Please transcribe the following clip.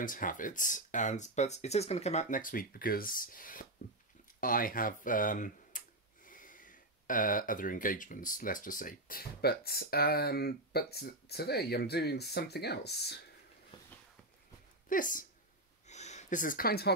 Have it, but it is going to come out next week because I have other engagements, let's just say. But today I'm doing something else. This is Kind.